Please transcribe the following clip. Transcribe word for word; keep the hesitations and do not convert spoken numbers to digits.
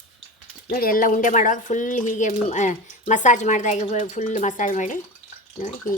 ನೋಡಿ, ಎಲ್ಲ ಉಂಡೆ ಮಾಡುವಾಗ ಫುಲ್ ಹೀಗೆ ಮಸಾಜ್ ಮಾಡಿದಾಗೆ ಫುಲ್ ಮಸಾಜ್ ಮಾಡಿ ನೋಡಿ ಹೀಗೆ.